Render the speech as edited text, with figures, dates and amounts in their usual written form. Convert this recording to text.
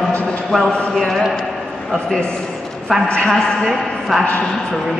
To the 12th year of this fantastic Fashion for Relief.